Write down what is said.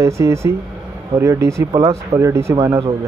AC AC और ये DC plus और ये DC minus हो गया।